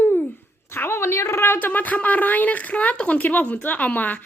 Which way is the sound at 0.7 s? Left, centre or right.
Left.